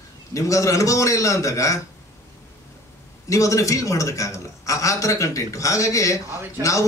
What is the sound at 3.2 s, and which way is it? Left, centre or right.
A man's voice, left.